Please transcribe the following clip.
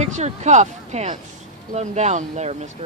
Fix your cuff pants. Let them down there, mister.